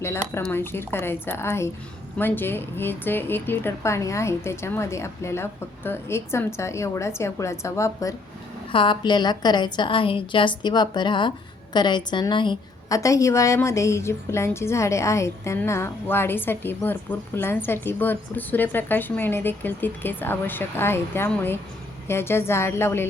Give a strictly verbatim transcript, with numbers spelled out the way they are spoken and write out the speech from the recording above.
आपल्याला प्रमाणशीर करायचा आहे. म्हणजे हे जे एक लिटर पाणी आहे त्याच्यामध्ये आपल्याला फक्त एक चमचा एवढाच या गुळाचा वापर हा आपल्याला करायचा आहे, जास्ती वापर हा करायचा नाही. आता हिवाळ्यामध्ये ही जी फुलांची झाडे आहेत त्यांना वाढीसाठी भरपूर फुलांसाठी भरपूर सूर्यप्रकाश मिळणे देखील तितकेच आवश्यक आहे. त्यामुळे ह्या ज्या झाड लावलेल्या.